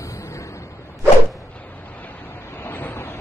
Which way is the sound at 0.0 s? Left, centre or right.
Left.